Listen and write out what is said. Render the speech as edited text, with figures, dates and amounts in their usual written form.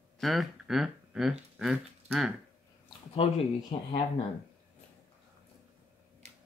I told you, you can't have none.